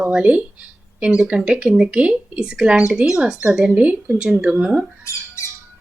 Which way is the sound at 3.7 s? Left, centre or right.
Right.